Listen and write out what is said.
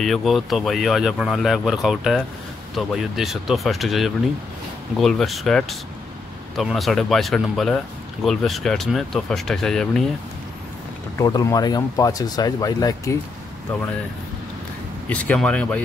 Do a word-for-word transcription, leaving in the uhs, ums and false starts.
भाइयों को तो भाई आज अपना लेग वर्कआउट है। तो भाई देख सकते हो फर्स्ट एक्सरसाइज अपनी गोल्फ स्क्वाट्स। तो अपना साढ़े बाईस का डंबल है गोल्फ स्क्वाट्स में। तो फर्स्ट एक्सरसाइज अपनी है। तो टोटल मारेंगे हम पाँच एक्सरसाइज भाई लेग की। तो अपने इसके मारेंगे भाई।